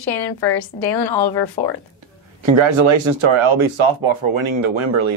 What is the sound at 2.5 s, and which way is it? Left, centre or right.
Speech, right.